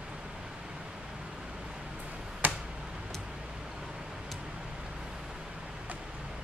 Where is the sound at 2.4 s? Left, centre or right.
Right.